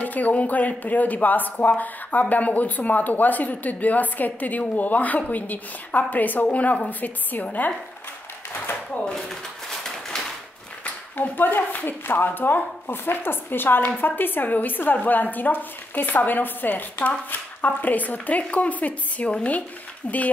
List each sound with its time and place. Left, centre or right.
0.0 s speech: left
9.0 s speech: centre
10.8 s speech: left